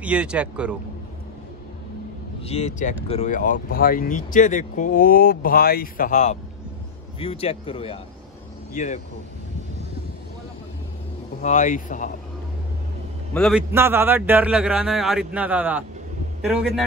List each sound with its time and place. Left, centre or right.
0.0 s a man's voice: centre
2.4 s speech: centre
11.4 s speech: left
13.3 s a man's voice: centre